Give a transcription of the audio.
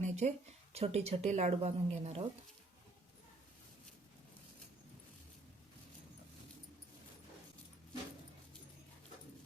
याचे छोटे छोटे लाडू बांधून घेणार आहोत.